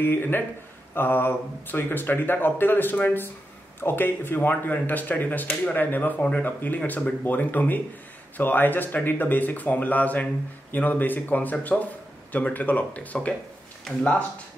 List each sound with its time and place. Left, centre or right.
0.0 s speech: left